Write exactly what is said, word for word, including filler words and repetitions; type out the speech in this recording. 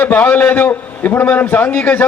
బాగలేదు. ఇప్పుడు మనం సాంఘిక.